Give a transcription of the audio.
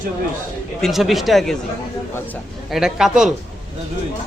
320 টাকা কেজি। আচ্ছা, এটা কাতল?